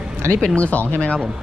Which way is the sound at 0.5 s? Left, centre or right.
Left.